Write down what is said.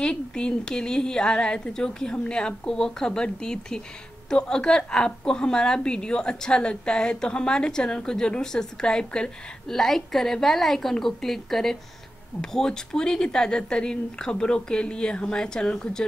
एक दिन के लिए ही आ रहा था, जो कि हमने आपको वो खबर दी थी। तो अगर आपको हमारा वीडियो अच्छा लगता है तो हमारे चैनल को ज़रूर सब्सक्राइब करें, लाइक करें, बेल आइकन को क्लिक करें। भोजपुरी की ताज़ा तरीन खबरों के लिए हमारे चैनल को जरूर।